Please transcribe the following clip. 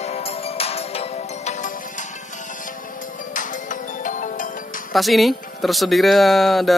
Tas ini tersedia